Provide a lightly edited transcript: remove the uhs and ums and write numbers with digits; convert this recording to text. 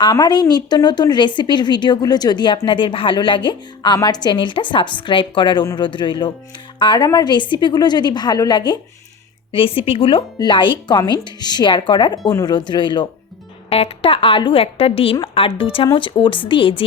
আমার এই নিত্য নতুন রেসিপির ভিডিওগুলো যদি আপনাদের ভালো লাগে, আমার চ্যানেলটা সাবস্ক্রাইব করার অনুরোধ রইল। আর আমার রেসিপিগুলো যদি ভালো লাগে, রেসিপিগুলো like, comment, share করার অনুরোধ রইল। একটা আলু, একটা ডিম আর 2 চামচ ওটস দিয়ে যে